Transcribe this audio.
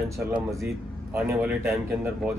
इंशाल्लाह मज़ीद आने वाले टाइम के अंदर बहुत।